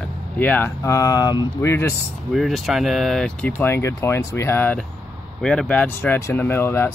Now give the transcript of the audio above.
Yeah, we were just trying to keep playing good points. We had a bad stretch in the middle of that.